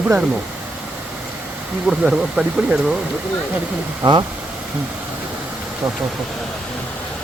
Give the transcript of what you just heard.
ഇവിടെ ആയിരുന്നോ? ഈ കൂടെ തടിപ്പണിയായിരുന്നോ? ആ. ആ, ആ, ആ.